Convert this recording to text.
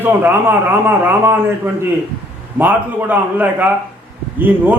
రామ రామ రామ అనేటువంటి మాటలు కూడా అనలేక ఈ నోరు.